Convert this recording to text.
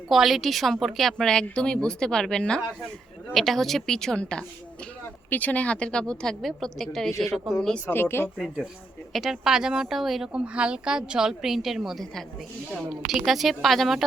Quality সম্পর্কে আপনারা একদমই বুঝতে পারবেন না। এটা হচ্ছে পিছনটা, পিছনে হাতের কাপড় থাকবে প্রত্যেকটার, এই যে এরকম নিচ থেকে। এটার পাজামাটাও এরকম হালকা জল প্রিন্টের মধ্যে থাকবে, ঠিক আছে? পাজামাটা।